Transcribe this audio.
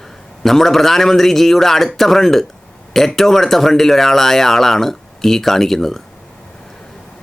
നമ്മുടെ പ്രധാനമന്ത്രി ജിയുടെ അടുത്ത ഫ്രണ്ട്, ഏറ്റവും അടുത്ത ഫ്രണ്ടിൽ ഒരാളായ ആളാണ് ഈ കാണിക്കുന്നത്.